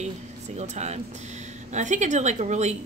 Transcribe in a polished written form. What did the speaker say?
Single time. I think I did like a really